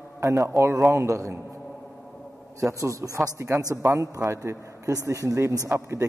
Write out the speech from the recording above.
Eine Allrounderin. Sie hat so fast die ganze Bandbreite christlichen Lebens abgedeckt.